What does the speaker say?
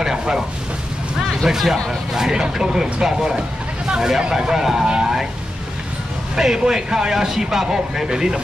2块吧，你快抢了，来2块200过来，来200块来，八尾靠腰400块，唔卖卖你。